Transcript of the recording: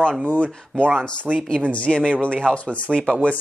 On mood, more on sleep. Even ZMA really helps with sleep, but with